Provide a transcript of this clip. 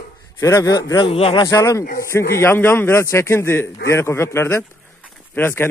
Şöyle biraz uzaklaşalım. Çünkü yam yam biraz çekindi diğer köpeklerden. Biraz kendi.